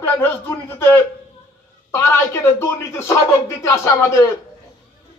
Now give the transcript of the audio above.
দুর্নীতিতে, তারা এখানে দুর্নীতি সবক দিতে আসে আমাদের।